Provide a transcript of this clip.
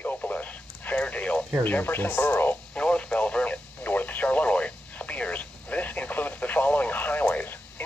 Perryopolis, Fairdale, Jefferson Borough, North Belle Vernon, North Charleroi, Spears. This includes the following highways.